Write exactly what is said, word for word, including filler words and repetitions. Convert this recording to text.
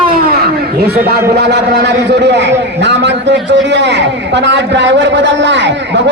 ही सुद्धा गुलालात राहणारी जोडी आहे, नामांकित जोडी आहे, पण आज ड्रायव्हर बदललाय. बघू.